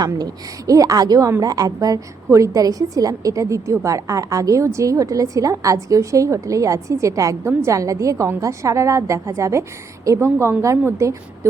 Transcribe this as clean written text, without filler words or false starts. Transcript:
সামনেই। এর আগেও আমরা একবার হরিদ্বার এসেছিলাম, এটা দ্বিতীয়বার। আর আগেও যেই হোটেলে ছিলাম আজকেও সেই হোটেলেই আছি, যেটা একদম জানলা দিয়ে গঙ্গা সারা রাত দেখা যাবে এবং গঙ্গার মধ্যে।